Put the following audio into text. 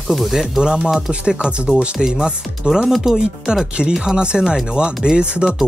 部でドラマーとして活動しています。ドラムといったら切り離せないのはベースだと。